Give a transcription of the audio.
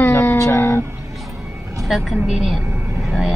So convenient. So yeah.